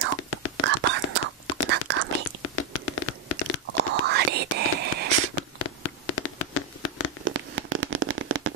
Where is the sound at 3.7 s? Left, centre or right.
Right.